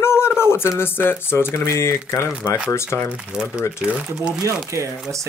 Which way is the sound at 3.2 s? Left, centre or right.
Centre.